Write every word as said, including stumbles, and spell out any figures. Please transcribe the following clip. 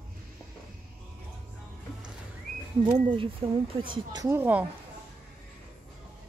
Bon, bah, je vais faire mon petit tour.